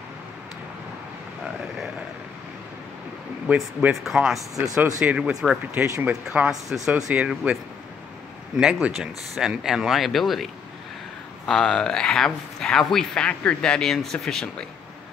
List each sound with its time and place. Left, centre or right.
3.9 s speech: centre
5.8 s speech: right
6.2 s speech: centre
8.5 s a man's voice: centre